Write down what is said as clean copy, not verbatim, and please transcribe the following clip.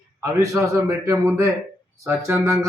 అవిశ్వాసం పెట్టే ముందే స్వచ్ఛందంగా.